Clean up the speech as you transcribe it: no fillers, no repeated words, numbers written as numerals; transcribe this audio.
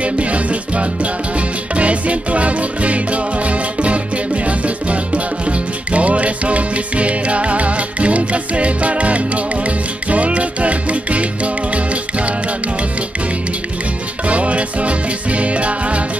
Me haces falta, me siento aburrido porque me haces falta. Por eso quisiera nunca separarnos, solo estar juntitos para no sufrir. Por eso quisiera.